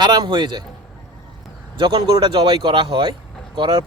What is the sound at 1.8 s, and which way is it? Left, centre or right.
Speech, right.